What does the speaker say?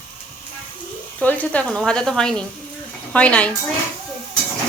চলছে তো এখনো, ভাজা তো হয়নি, হয় নাই।